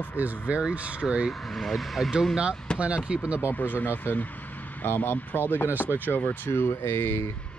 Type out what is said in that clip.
Is very straight. I do not plan on keeping the bumpers or nothing. I'm probably going to switch over to a